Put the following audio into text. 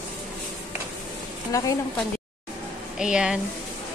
Ang laki ng pandesal. Ayan.